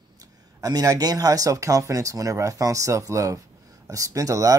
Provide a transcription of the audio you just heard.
I mean, I gained high self-confidence whenever I found self-love. I spent a lot